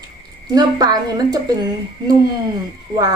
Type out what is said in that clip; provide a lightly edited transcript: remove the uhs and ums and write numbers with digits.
เนื้อปลานี่มันจะเป็นนุ่มหวา